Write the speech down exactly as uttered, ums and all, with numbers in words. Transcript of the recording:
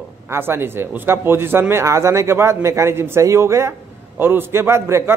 आसानी से। उसका पोजीशन में आ जाने के बाद मैकेनिज्म सही हो गया और उसके बाद ब्रेकर।